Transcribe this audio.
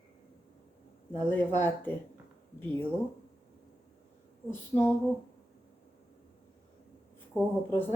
Наливати білу основу, в кого прозрачна.